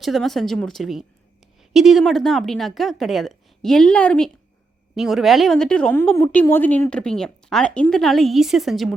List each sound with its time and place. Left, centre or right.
0.0 s a woman's voice: centre